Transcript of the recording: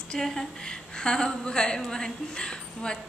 Buy one. What?